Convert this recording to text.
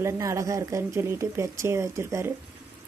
அழகாக இருக்காருன்னு சொல்லிட்டு பச்சையை வச்சுருக்காரு.